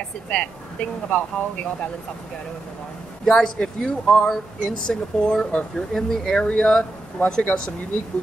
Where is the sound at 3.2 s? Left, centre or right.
Centre.